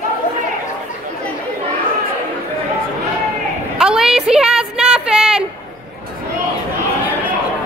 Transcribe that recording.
Elise, he has nothing.